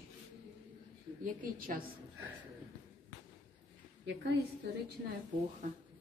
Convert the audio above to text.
Який час? Яка історична епоха?